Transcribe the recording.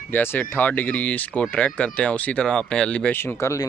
जैसे 68 डिग्री इसको ट्रैक करते हैं उसी तरह आपने एलिवेशन कर लेनी।